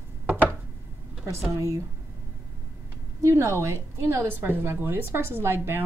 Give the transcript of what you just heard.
For some of you. You know it. You know this person's not going. This person's like bound.